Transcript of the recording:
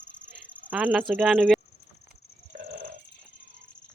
अण्णाचं गाणं.